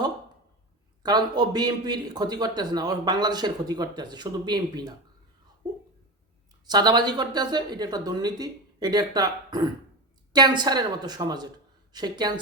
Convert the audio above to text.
হোক, কারণ ও বিএনপির ক্ষতি করতেছে না, ও বাংলাদেশের ক্ষতি করতে আছে, শুধু বিএনপি না। চাঁদাবাজি করতে আছে, এটা একটা দুর্নীতি, এটা একটা ক্যান্সারের মতো সমাজের। সেই ক্যান্সার।